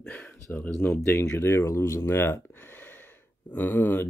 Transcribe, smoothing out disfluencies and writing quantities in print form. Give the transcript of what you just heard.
So there's no danger there of losing that.